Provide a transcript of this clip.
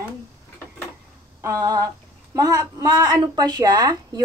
Maano pa siya,